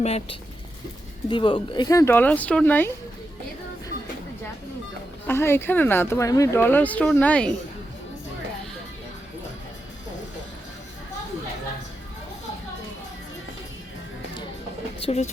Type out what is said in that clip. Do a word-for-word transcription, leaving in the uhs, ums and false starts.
Mat দিব। এখানে dollar store নাই? আহা, এখানে না, তোমার এমনি ডলার স্টোর নাই? ছোট।